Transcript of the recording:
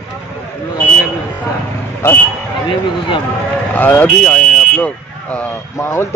हम लोग अभी अभी घुसे। हाँ? अभी अभी घुसे हम लोग। अभी आए हैं आप लोग। माहौल तो।